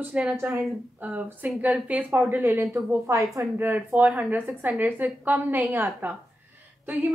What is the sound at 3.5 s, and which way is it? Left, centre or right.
Speech, right.